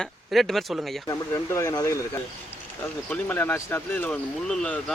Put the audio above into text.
Rate மாதிரி சொல்லுங்கள் ஐயா. நம்ம ரெண்டு வகையான விதைகள் இருக்கு. அதாவது கொல்லிமலை அண்ணாச்சி நேரத்தில் இதில் ஒரு முள்ளுல தான்.